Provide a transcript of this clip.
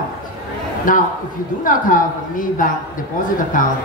Now, if you do not have a Maybank deposit account,